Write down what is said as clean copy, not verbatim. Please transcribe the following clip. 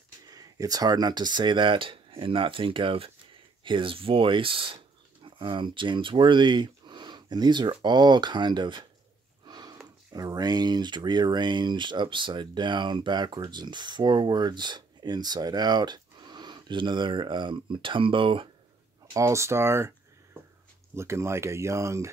It's hard not to say that and not think of his voice, James Worthy. And these are all kind of arranged, rearranged, upside down, backwards and forwards, inside out. There's another Mutombo All-Star, looking like a young